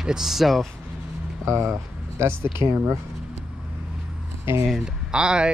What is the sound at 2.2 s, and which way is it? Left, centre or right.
Speech, right.